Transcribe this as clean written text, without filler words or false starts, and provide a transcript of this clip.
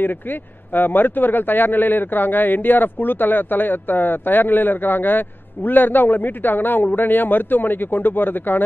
இருக்கு. மருத்துவர்கள் தயார் நிலையில் இருக்கிறாங்க. NDRF குழு தயார் நிலையில் இருக்கிறாங்க. உள்ள இருந்து அவங்கள மீட்டுட்டாங்கன்னா அவங்க உடனடியாக மருத்துவமனைக்கு கொண்டு போறதுக்கான.